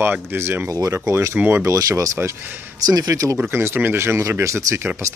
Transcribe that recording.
De exemplu, ori acolo niște mobilă ceva să faci. Sunt diferite lucruri când instrumentele și nu trebuie să le ții chiar pe.